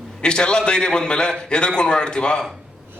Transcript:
ಇಷ್ಟೆಲ್ಲ ಧೈರ್ಯ ಬಂದ್ಮೇಲೆ ಹೆದರ್ಕೊಂಡು ಓಡಾಡ್ತೀವಾ?